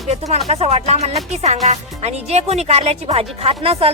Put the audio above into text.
तुम्हाला कसा वाटला आम्हाला नक्की सांगा. आणि जे कोणी कारल्याची भाजी खात नसल.